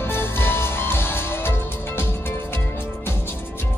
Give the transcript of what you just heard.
(no speech)